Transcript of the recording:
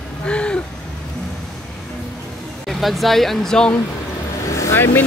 Bazai and Zong. I mean.